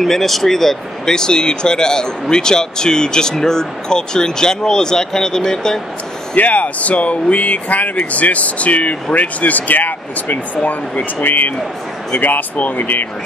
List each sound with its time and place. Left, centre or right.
0.0 s speech: centre
6.3 s speech: left